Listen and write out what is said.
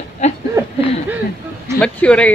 Mature.